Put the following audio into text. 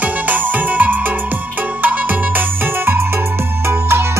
(no speech)